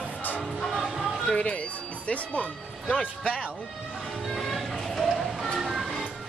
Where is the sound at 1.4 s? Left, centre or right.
Left.